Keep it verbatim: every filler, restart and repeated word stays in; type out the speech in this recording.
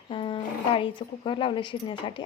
डाळीचं कुकर लावलं शिजण्यासाठी.